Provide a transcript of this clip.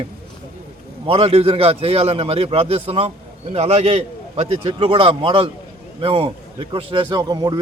Model డివిజన్గా చేయాలని మరీ ప్రార్థిస్తున్నాం. అలాగే ప్రతి చెట్లు కూడా మోడల్ మేము రిక్వెస్ట్ చేసాం. ఒక 3.